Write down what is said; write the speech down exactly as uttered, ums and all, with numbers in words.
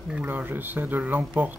Oula, j'essaie de l'emporter.